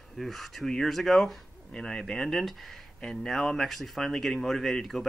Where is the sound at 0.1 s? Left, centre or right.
Centre.